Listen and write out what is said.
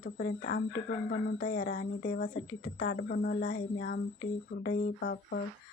तोपर्यंत आमटी पण बनवून तयार आहे आणि देवासाठी तर ताट बनवलं आहे मी, आमटी, कुरडई, पापड.